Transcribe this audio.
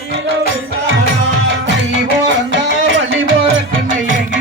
தை போறந்தா வழி போறக்குன்னு.